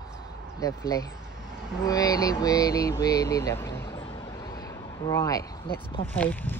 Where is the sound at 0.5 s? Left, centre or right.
Centre.